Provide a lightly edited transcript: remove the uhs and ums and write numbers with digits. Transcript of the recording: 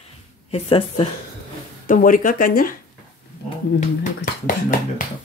애썼어. 또 머리 깎았냐? 어? 아이고 좋다. 지난주에.